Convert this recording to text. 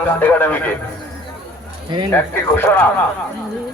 একাডেমিকে। একটি ঘোষণা।